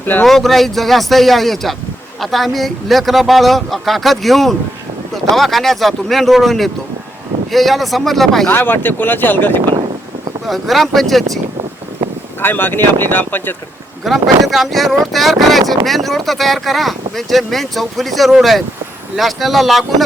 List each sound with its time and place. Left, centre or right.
0.0 s speech: left
0.3 s speech: centre
8.4 s speech: left
10.4 s speech: centre
12.4 s speech: left
14.0 s speech: centre